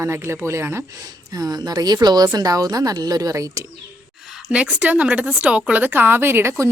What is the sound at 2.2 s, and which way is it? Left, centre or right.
Speech, right.